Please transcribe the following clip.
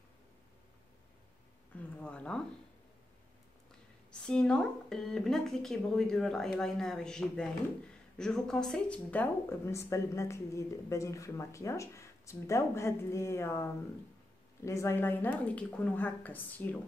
Voilà. Sinon البنات اللي كيبغيو يديروا الايلاينر يجي باين، je vous conseille تبداو، بالنسبة للبنات اللي بادين في المكياج، تبداو بهاد les eyeliners اللي كيكونوا هكا ستيلو.